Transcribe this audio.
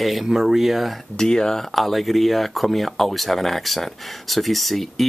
Maria, dia, alegria, comia always have an accent. So if you see E.